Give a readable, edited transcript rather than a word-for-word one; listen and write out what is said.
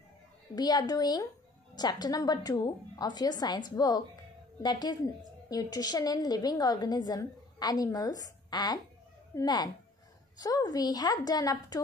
We are doing chapter number 2 of your science book, that is Nutrition in Living Organism, Animals and Man. So we had done up to